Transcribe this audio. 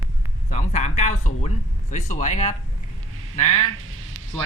2390 สวยๆครับ นะ ส่วน